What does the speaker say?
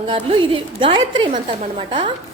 బంగారులు. ఇది గాయత్రి మంత్రం అనమాట.